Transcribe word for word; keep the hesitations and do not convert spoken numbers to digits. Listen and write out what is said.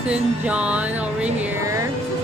And John over here.